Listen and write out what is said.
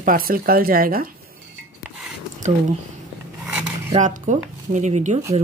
Parcel कल जाएगा, तो रात को मेरी वीडियो ज़रूर।